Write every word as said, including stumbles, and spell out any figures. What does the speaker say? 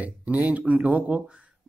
इन्हें उन लोगों को।